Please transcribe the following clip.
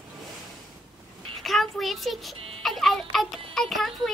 I can't believe I can't believe.